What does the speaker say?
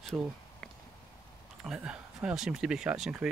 So the fire seems to be catching quite